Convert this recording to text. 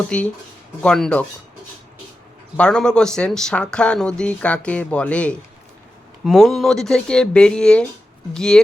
গণ্ডক। 12 নম্বর question, শাখা নদী কাকে বলে? মূল নদী থেকে বেরিয়ে গিয়ে।